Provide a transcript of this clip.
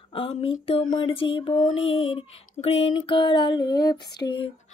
আমি তোমার জীবনের green colour lipstick.